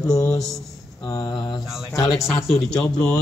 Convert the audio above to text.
Caleg satu dicoblos.